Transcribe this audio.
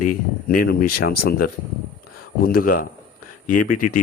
నేను మీ శ్యామ్ సుందర్. ముందుగా ఏబిటి.